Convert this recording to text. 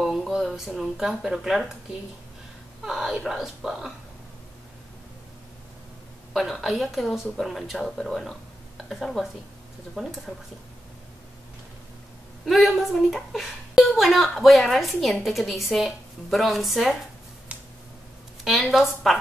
Pongo de vez en nunca, pero claro que aquí... Ay, raspa. Bueno, ahí ya quedó súper manchado, pero bueno, es algo así. Se supone que es algo así. Me veo más bonita. Y bueno, voy a agarrar el siguiente que dice bronzer en los